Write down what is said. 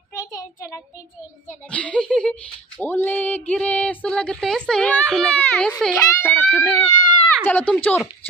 ओले गिरे सुलगते से सुलगते से सड़क में। चलो तुम चोर।